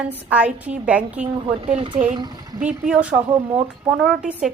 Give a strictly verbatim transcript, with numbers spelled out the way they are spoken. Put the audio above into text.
I T, banking, hotel chain, B P O সহ মোট পনেরোটি।